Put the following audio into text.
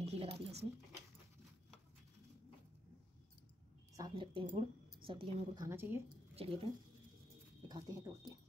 घी लगा दिया इसमें। साथ में रखते हैं गुड़, सर्दियों में गुड़ खाना चाहिए। चलिए फ्रेंड दिखाते हैं तोड़ के।